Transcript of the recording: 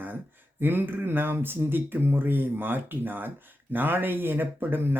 இன்று நாம் சிந்திக்கும் முறையை மாற்றினால் நாளை எனப்படும்.